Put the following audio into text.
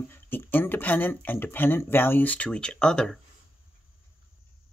the independent and dependent values to each other.